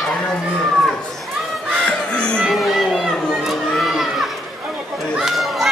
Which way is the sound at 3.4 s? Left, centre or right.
Centre.